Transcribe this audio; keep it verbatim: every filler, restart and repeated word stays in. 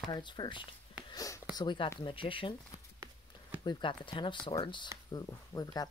Cards first. So we got the Magician. We've got the Ten of Swords. Ooh, we've got